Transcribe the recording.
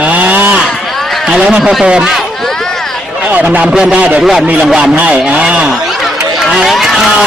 แล้วไมโครโฟน ให้ออกมานำเพื่อนได้เดี๋ยวพี่วันมีรางวัลให้